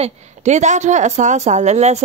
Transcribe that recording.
ဒေသထွက်အစားအစာ လတ်လတ်ဆ